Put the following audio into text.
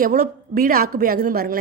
எவ்வளோ bead occupy ஆகுதுன்னு பாருங்களேன்.